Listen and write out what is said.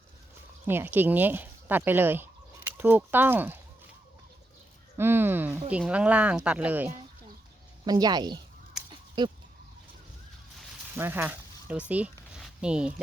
เนี่ยกิ่งนี้ตัดไปเลย ถูกต้อง กิ่งล่างๆตัดเลย มันใหญ่ อึบ มาค่ะ ดูซิ นี่